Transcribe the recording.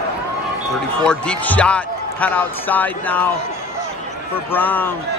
34 deep shot, head outside now for Brown.